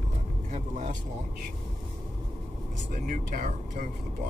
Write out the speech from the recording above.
Had the last launch. This is the new tower coming from the